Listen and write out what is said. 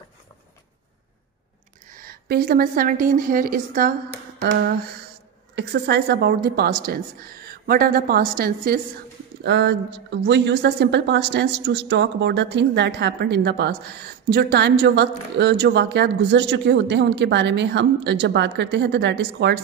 Page number 17, here is the exercise about the past tense. What are the past tenses? We use the simple past tense to talk about the things that happened in the past. जो time, जो वक्त, जो वाक़यात गुजर चुके होते हैं, उनके बारे में हम जब बात करते हैं तो that is called.